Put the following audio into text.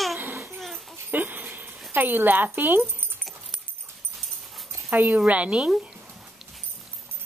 Are you laughing? Are you running?